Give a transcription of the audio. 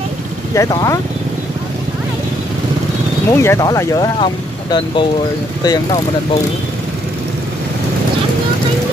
Giải tỏa. Muốn giải tỏa là giữa ông đền bù tiền đâu mà đền bù.